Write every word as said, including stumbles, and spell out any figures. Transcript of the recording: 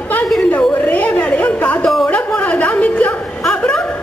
அப்பாவுக்கு இருந்த ஒரே வேலையும் காத்தோட போனதுதான் மிச்சம். அப்புறம்.